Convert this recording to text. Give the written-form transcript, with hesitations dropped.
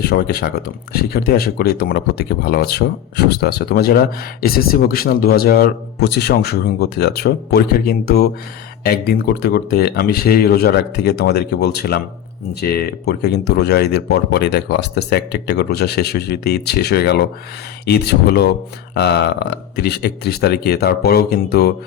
সবাইকে স্বাগতম। শিক্ষার্থী, আশা করি তোমরা প্রত্যেকে ভালো আছো, সুস্থ আছো। তোমরা যারা এসএসসি ভোকেশনাল 2025-এ অংশগ্রহণ করতে যাচ্ছ, পরীক্ষার কিন্তু একদিন করতে করতে আমি সেই রোজার আগ থেকে তোমাদেরকে বলছিলাম যে পরীক্ষা কিন্তু রোজা ঈদের পর পরে দেখো আস্তে আস্তে একটা একটা করে রোজা শেষ হয়ে যেতে ঈদ শেষ হয়ে গেল। ঈদ হলো 30-31 তারিখে, তারপরেও কিন্তু